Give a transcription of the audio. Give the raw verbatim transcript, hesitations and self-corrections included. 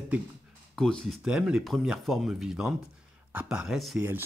Écosystème, les premières formes vivantes apparaissent et elles